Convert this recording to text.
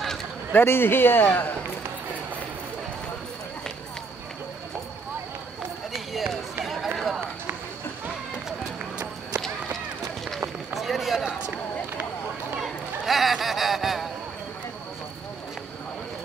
Daddy is here. Daddy here. See Ariana. See Ariana.